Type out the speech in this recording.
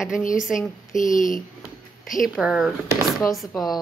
I've been using the paper disposable